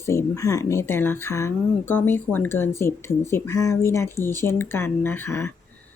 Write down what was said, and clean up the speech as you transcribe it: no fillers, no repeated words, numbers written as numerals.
เสมหะในแต่ละครั้งก็ไม่ควรเกิน 10-15 วินาทีเช่นกันนะคะ